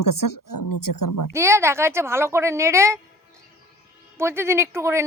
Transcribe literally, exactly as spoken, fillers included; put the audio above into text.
গাছের নিচেকার মাটি। দিয়ে দেখা যাচ্ছে ভালো করে নেড়ে প্রতিদিন একটু করে।